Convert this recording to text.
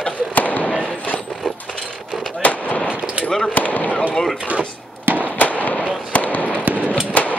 Hey, let her unload it first.